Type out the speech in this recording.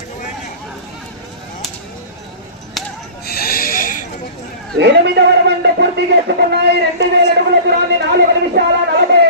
ఎనిమిదవ రౌండ్ పూర్తి చేసుకున్నాయి. 2000 అడుగుల దూరాన్ని 4 నిమిషాల 40.